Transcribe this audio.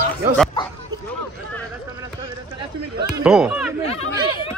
Boom.